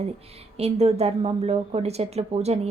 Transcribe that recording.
హిందూ ధర్మంలో కొన్ని చెట్లు పూజనీయం.